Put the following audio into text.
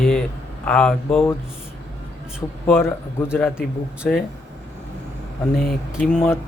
એ આ બહુ જ સુપર ગુજરાતી બુક છે અને કિંમત.